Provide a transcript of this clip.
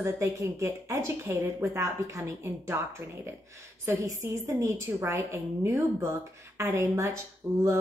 That they can get educated without becoming indoctrinated. So he sees the need to write a new book at a much lower